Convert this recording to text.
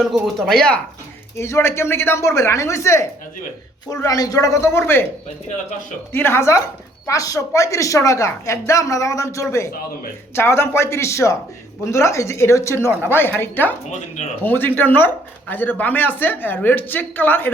কবুতর ভাইয়া, এই জোড়া কেমনে কি দাম পড়বে? রানিং হয়েছে? হ্যাঁ জি ভাই। ফুল রানিং জোড়া কত পড়বে? ভাই 3500। 3500, 3500 টাকা একদম না দাম চলবে? চাওয়া দাম ভাই। চাওয়া দাম 3500। বন্ধুরা, এই যে এটা হচ্ছে নর না ভাই, হাড়িটা? হোমোজিনটা। হোমোজিংটার নর, আর যেটা বামে আছে red check colour, এটা।